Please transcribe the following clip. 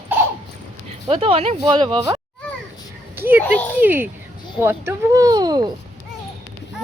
ও তো অনেক বড় বাবা। কি এটা কি কত ভূ।